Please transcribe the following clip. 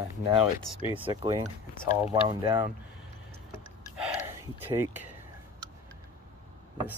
Now it's basically, it's all wound down. You take this